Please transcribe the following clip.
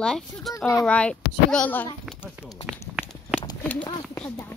Left or right? Should we go left? Let's go left. Because we asked to cut down.